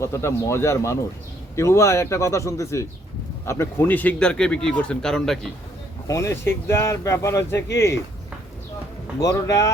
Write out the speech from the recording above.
কতটা মজার মানুষ। টিপু ভাই, একটা কথা শুনতেছি, আপনি খুনি শিকদারকে বিক্রি করছেন, কারণটা কি? খনি শিকদার ব্যাপার হচ্ছে কি, গরুটা।